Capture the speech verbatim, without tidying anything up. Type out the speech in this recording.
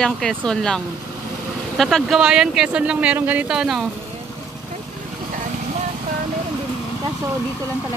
Quezon lang. Sa Tagkawayan, Quezon lang meron ganito, ano? Kahit saan, Maka, meron din yun. Kaso dito lang talaga.